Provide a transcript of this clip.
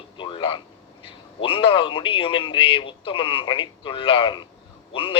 கொடுத்துள்ளான். உன்னால் முடியுமென்றே உத்தமன் பணித்துள்ளான். உன்னை.